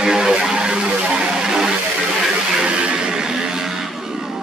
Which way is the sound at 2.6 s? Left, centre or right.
Right.